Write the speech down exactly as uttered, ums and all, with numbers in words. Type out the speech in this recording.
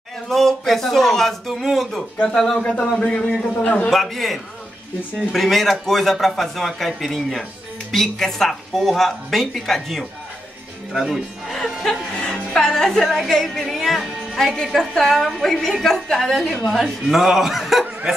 Hello, pessoas do mundo! Catalão, catalão, briga, briga, catalão. Va bien. Sim. Primeira coisa pra fazer uma caipirinha. Pica essa porra bem picadinho. Traduz. Para hacer la caipirinha hay que cortar muy bien cortado el limón. Não.